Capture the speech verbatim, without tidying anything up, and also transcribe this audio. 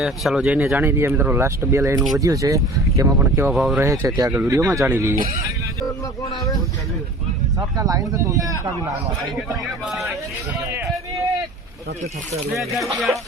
ચાલો જઈને જાણી લઈએ મિત્રો, લાસ્ટ બે લાઈનો વધ્યું છે તેમાં પણ કેવા ભાવ રહે છે તે આગળ વિડીયોમાં જાણી લઈએ. सबका लाइन से तोलते, इसका भी नाम आता है। सबके सबसे अलग।